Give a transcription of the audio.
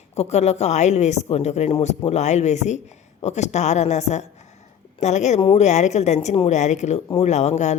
కుక్కర్లో ఒక ఆయిల్ వేసుకోండి. ఒక 2-3 స్పూన్లు ఆయిల్ వేసి ఒక స్టార్ అనాస, అలాగే 3 యాలకులు దంచిన 3 యాలకులు, 3 లవంగాలు.